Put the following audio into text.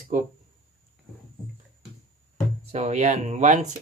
Scoop. So, yan. Once